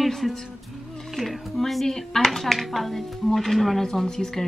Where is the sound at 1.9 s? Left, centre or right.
Centre.